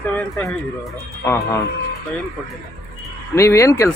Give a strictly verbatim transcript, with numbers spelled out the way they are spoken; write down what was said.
ಅಂತ ಹೇಳಿದರು ಅವರು. ಹಾಂ ಹಾಂ ಏನು ಕೊಡಲಿಲ್ಲ. ನೀವೇನು ಕೆಲಸ?